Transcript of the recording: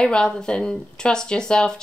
Rather than trust yourself.